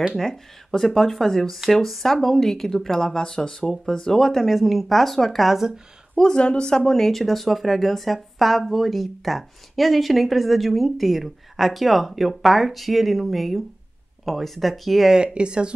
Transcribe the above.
Né? Você pode fazer o seu sabão líquido para lavar suas roupas ou até mesmo limpar sua casa usando o sabonete da sua fragrância favorita. E a gente nem precisa de um inteiro. Aqui, ó, eu parti ele no meio. Ó, esse daqui é esse azul.